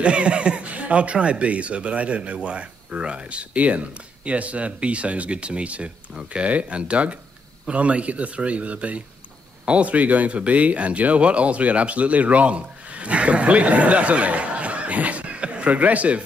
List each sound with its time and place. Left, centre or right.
0.0 s speech: right